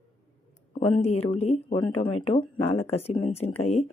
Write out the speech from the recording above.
ಒಂದು ಈರುಳ್ಳಿ, ಒಂದು ಟೊಮೆಟೊ, 4 ಹಸಿಮೆಣಸಿನ್ಕಾಯಿ.